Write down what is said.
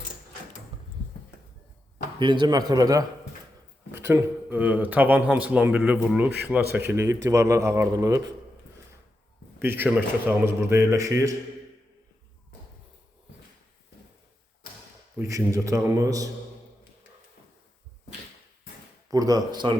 Birinci mərtəbədə bütün tavan hamısı lambirli vurulub, işıqlar çəkilib, divarlar ağardılıb. Bir köməkçi otağımız burada yerləşir. Bu ikinci otağımız. Burada sanitar.